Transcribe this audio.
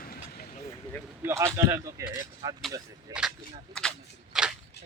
એક રૂપિયો હાથ દાડે તો કે એક 7 દિવસે.